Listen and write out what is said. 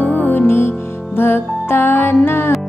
भक्तांना.